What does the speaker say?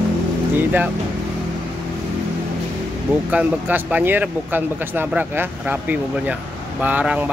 Tidak, bukan bekas banjir, bukan bekas nabrak ya, rapi mobilnya. Barang.